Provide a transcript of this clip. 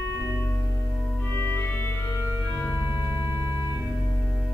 (no speech)